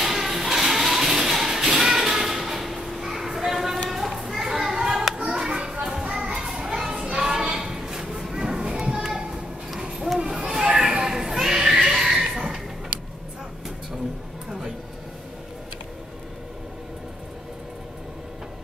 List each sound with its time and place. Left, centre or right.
0.0 s music: centre
3.9 s children playing: centre
5.5 s children playing: right
9.0 s children playing: centre
10.1 s a sound: centre
11.3 s music: centre